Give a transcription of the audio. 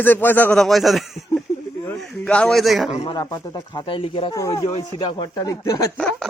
পয়সা কথা, পয়সা দে। কার পয়সায় খাবি? আমার আপাতত খাতায় লিখে রাখো, ওই যে ওই সিধা ঘরটা দেখতে পাচ্ছ।